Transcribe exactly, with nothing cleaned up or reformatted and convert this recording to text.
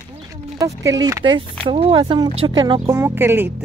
Los quelites. Uh, hace mucho que no como quelites.